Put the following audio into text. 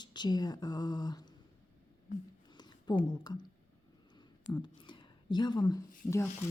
Ще помилка. От. Я вам дякую.